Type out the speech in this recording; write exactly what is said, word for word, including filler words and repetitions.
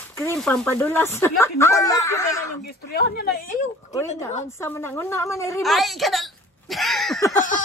Cream pampadulas. Wala, kinuha kita na yung gistoryahan niya na iyo. Uy, na unsa man na nguna man ay remote. Ay, kana.